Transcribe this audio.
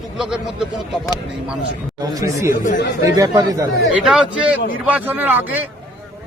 তুগলকের মধ্যে কোনো তফাৎ নেই মানুষের। অফিসিয়ালি এই ব্যাপারে দাদা, এটা হচ্ছে নির্বাচনের আগে।